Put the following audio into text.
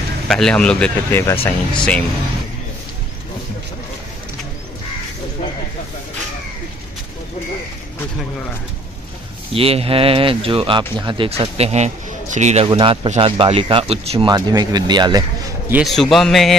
पहले हम लोग देखे थे वैसा ही सेम। ये है जो आप यहाँ देख सकते हैं, श्री रघुनाथ प्रसाद बालिका उच्च माध्यमिक विद्यालय। ये सुबह में।